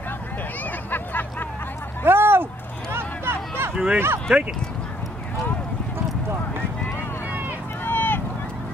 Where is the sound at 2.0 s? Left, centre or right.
Right.